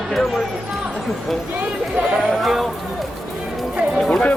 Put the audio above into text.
갈게요. 올 때.